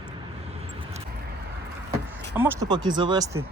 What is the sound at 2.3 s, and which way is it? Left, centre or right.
Speech, centre.